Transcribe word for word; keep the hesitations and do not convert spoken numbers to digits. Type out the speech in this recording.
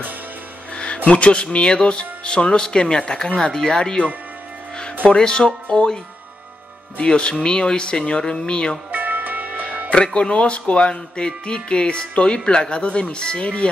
Muchos miedos son los que me atacan a diario. Por eso hoy, Dios mío y Señor mío, reconozco ante ti que estoy plagado de miseria.